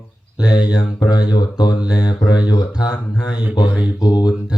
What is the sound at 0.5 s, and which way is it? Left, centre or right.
Speech, left.